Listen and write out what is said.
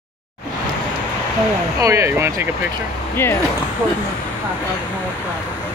Oh yeah, you want to take a picture? Yeah.